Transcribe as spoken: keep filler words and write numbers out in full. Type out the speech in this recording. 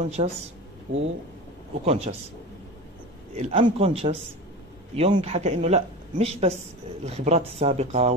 Unconscious و conscious. ال unconscious يونغ حكى انه لا، مش بس الخبرات السابقة.